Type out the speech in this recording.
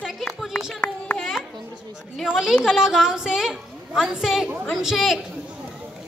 Second position रही है न्योली कला गांव से अंशेक।